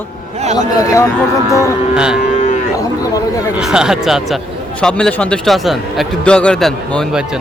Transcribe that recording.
আলহামদুলিল্লাহ, এখন পর্যন্ত আলহামদুলিল্লাহ ভালো দেখা যাচ্ছে। আচ্ছা আচ্ছা, সব মিলে সন্তুষ্ট আছেন? একটু দোয়া করে দেন মমিন ভাইয়ের জন্য।